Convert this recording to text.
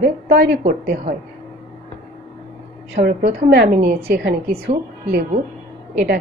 তৈরি করতে হয়। সর্বপ্রথমে আমি নিয়েছি এখানে কিছু লেবু। এটা।